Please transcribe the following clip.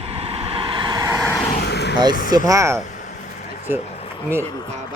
ขายเสื้อผ้า เสื้อมี เส้นผ้าใบ